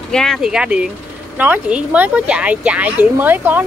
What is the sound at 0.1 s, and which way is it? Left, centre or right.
Speech, centre.